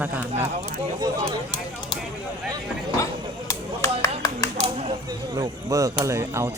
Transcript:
การนะครับ ลูกเบอร์ก็เลยเอา